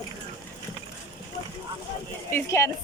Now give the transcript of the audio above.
These can